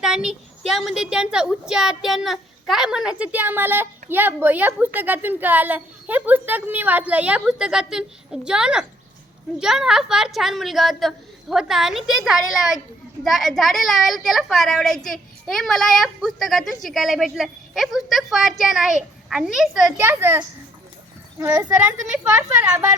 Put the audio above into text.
आणि त्यामध्ये त्यांचा उच्चार, त्यांना काय म्हणायचं ते आम्हाला या पुस्तकातून कळालं. हे पुस्तक मी वाचलं. या पुस्तकातून जॉन जॉन हा फार छान मुलगा होता आणि ते झाडे लावायला त्याला फार आवडायचे. हे मला या पुस्तकातून शिकायला भेटलं. हे पुस्तक फार छान आहे आणि त्या सरांचं मी फार फार आभार.